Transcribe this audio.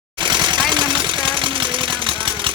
हाय, नमस्कार मंडळी, राम राम.